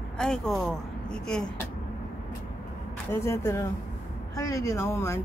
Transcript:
아이고, 이게 여자들은 할 일이 너무 많.